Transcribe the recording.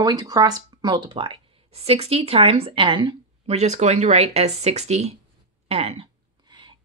Going to cross multiply. 60 times n, we're just going to write as 60n.